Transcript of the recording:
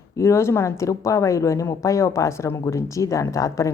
ఈరోజు మనం తిరుప్పావైలోని 30వ పాసురం గురించి, దాని తాత్పర్యం.